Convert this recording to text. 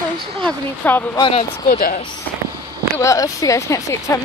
I shouldn't have any problem. Oh no, it's school bus. School bus. You guys can't see it.